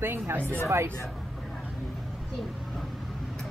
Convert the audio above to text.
Thing has the spice.